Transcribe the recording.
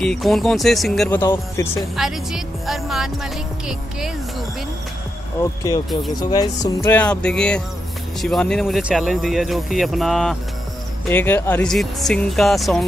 कौन कौन से सिंगर बताओ फिर से? Arijit, Armaan Malik, KK, Zubin. Okay okay okay. So guys सुन रहे हैं आप, देखिए शिवानी ने मुझे चैलेंज दिया जो कि अपना एक अरिजीत सिंह का सॉन्ग।